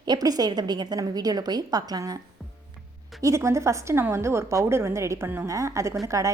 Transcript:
எப்படி செய்கிறது அப்படிங்கிறத நம்ம வீடியோவில் போய் பார்க்கலாங்க. இதுக்கு வந்து ஃபஸ்ட்டு நம்ம வந்து ஒரு பவுடர் வந்து ரெடி பண்ணணுங்க. அதுக்கு வந்து கடாய்.